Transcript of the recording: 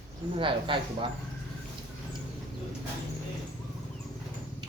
ไม่ได้หรอกใกล้กูบ่